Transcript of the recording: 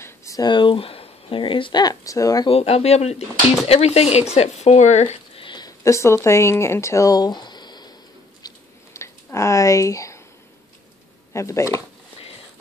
So there is that. So I'll be able to use everything except for this little thing until I have the baby.